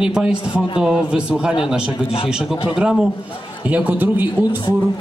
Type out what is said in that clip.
Państwo, do wysłuchania naszego dzisiejszego programu. Jako drugi utwór.